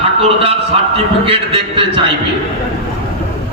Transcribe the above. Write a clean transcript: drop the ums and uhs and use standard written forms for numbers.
ঠাকুরদার সার্টিফিকেট দেখতে চাইবে।